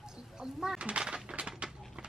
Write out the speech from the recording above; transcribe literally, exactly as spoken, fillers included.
엄마.